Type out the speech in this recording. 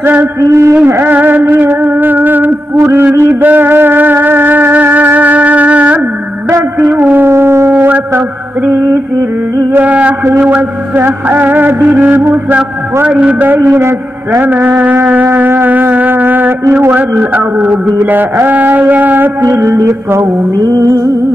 فيها من كل دابة وتصريف الرياح والسحاب المسخر بين السماء والأرض لآيات لقوم.